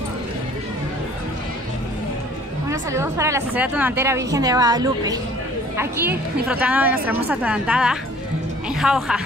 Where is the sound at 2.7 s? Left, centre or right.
Centre.